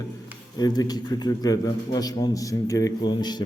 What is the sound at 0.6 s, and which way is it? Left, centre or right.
A man's voice, centre.